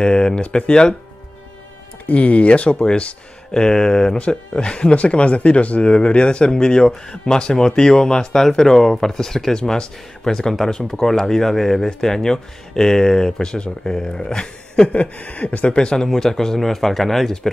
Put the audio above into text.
En especial. Y eso, pues, no sé, no sé qué más deciros. Debería de ser un vídeo más emotivo, más tal, pero parece ser que es más, pues, de contaros un poco la vida de este año. Pues eso, estoy pensando en muchas cosas nuevas para el canal y espero.